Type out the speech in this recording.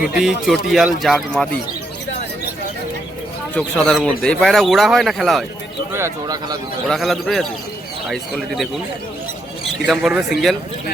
ছুটি চটিয়াল জাগ মাদি, চোখ সাদার মধ্যে। এই পায়রা ওড়া হয় না খেলা হয়? দুটোই আছে, ওরা খেলা দুটো। ওড়া খেলা দুটোই আছে। সাইজ কোয়ালিটি দেখুন। কি দাম পড়বে সিঙ্গেল?